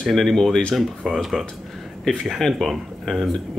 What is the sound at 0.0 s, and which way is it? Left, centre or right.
Speech, centre.